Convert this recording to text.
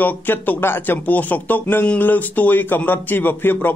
យកចិត្តទុកដាក់ចំពោះសុខទុក្ខ និងលើកស្ទួយកម្រិតជីវភាព។